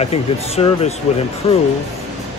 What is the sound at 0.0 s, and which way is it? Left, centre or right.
Speech, centre.